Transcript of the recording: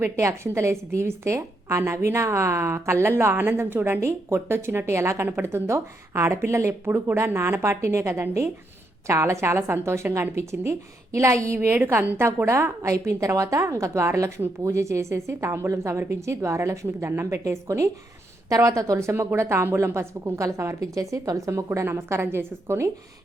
పెట్టి అక్షింతలేసి దీవిస్తే ఆ నవీన కళ్ళల్లో ఆనందం చూడండి, కొట్టొచ్చినట్టు ఎలా కనపడుతుందో. ఆడపిల్లలు ఎప్పుడు కూడా నాన్నపార్టీనే కదండి. చాలా చాలా సంతోషంగా అనిపించింది. ఇలా ఈ వేడుక అంతా కూడా అయిపోయిన తర్వాత ఇంకా ద్వారలక్ష్మి పూజ చేసేసి తాంబూలం సమర్పించి ద్వారలక్ష్మికి దండం పెట్టేసుకొని తర్వాత తులసమ్మకు కూడా తాంబూలం పసుపు కుంకాలు సమర్పించేసి తులసమ్మకు కూడా నమస్కారం చేసేసుకొని.